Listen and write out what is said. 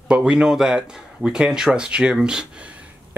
But we know that we can't trust gyms.